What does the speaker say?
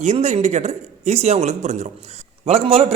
இந்த இண்டிகேட்டர் ஈஸியாக உங்களுக்கு புரிஞ்சிடும். வழக்கம் போல்.